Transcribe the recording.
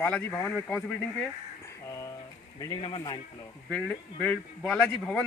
बालाजी भवन में कौन सी बिल्डिंग पे है? Building number 9 floor. Balaji Bhavan.